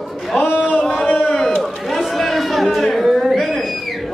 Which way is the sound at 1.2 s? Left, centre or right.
Centre.